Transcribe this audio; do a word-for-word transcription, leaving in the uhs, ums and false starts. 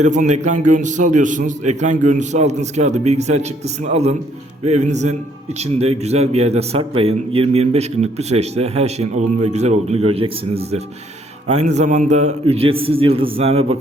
Telefonun ekran görüntüsü alıyorsunuz. Ekran görüntüsü aldığınız kağıdı bilgisayar çıktısını alın ve evinizin içinde güzel bir yerde saklayın. yirmi yirmi beş günlük bir süreçte her şeyin olumlu ve güzel olduğunu göreceksinizdir. Aynı zamanda ücretsiz yıldızname bakımı.